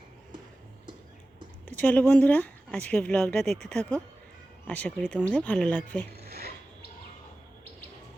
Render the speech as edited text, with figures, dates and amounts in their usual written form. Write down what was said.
তো চলো বন্ধুরা, আজকের ব্লগটা দেখতে থাকো, আশা করি তোমাদের ভালো লাগবে।